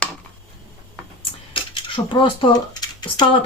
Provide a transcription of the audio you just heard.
Що просто стала.